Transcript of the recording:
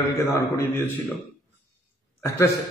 দাঁড় করিয়ে দিয়েছিল। একটা।